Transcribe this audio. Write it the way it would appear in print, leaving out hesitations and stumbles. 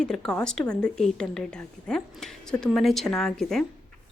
ಇದರ ಕಾಸ್ಟ್ ಬಂದು 800 ಆಗಿದೆ. ಸೊ ತುಂಬಾ ಚೆನ್ನಾಗಿದೆ.